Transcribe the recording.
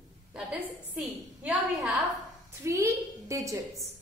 That is C. Here we have 3 digits.